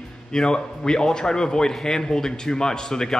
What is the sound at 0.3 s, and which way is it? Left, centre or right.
A man's voice, centre.